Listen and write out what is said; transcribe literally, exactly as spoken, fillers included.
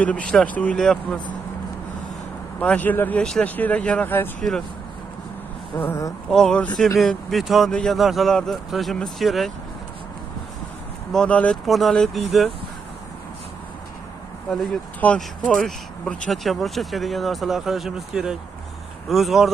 Kelib ishlashni o'ylayapmiz. Mana shu yerlarga ishlash kerak yana qaytib kelib. Og'ir sement, beton degan narsalarni qilishimiz kerak. Monolit, ponolit deydi. Haligi tosh, posh, burchatga, burchatga degan narsalar qilishimiz kerak. Ro'zg'orni.